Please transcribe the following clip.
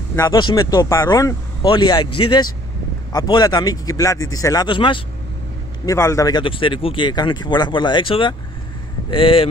Να δώσουμε το παρόν όλοι οι αεξίδες από όλα τα μήκη και πλάτη της Ελλάδος μας. Μην βάλω τα παιδιά του εξωτερικού και κάνουν και πολλά πολλά έξοδα.